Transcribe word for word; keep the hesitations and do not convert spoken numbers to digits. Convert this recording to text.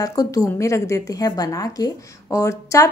को धूप में रख देते हैं बना के और चार।